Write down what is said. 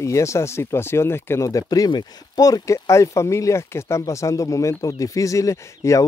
Y esas situaciones que nos deprimen, porque hay familias que están pasando momentos difíciles y aún.